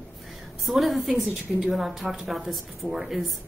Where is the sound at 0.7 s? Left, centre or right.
Centre.